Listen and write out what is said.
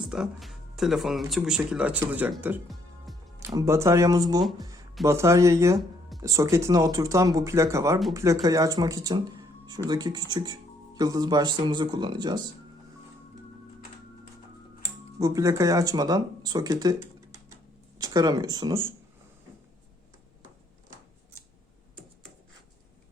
Telefonun içi bu şekilde açılacaktır. Bataryamız bu. Bataryayı soketine oturtan bu plaka var. Bu plakayı açmak için şuradaki küçük yıldız başlığımızı kullanacağız. Bu plakayı açmadan soketi çıkaramıyorsunuz.